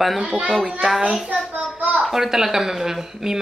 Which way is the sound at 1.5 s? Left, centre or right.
Right.